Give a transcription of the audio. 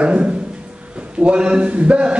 والباقي.